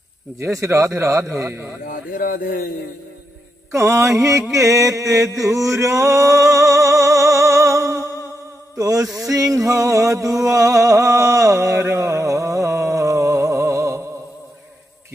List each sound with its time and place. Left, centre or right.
0.4 s speech: right
3.7 s mantra: right
8.7 s a sound: right